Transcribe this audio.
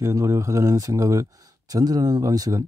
노력하자는 생각을 전달하는 방식은